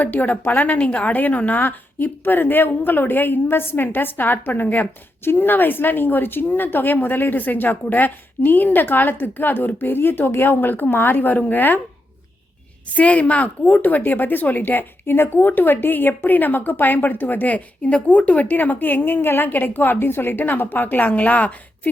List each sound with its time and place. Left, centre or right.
0.0 s a woman's voice: left
12.9 s a woman's voice: centre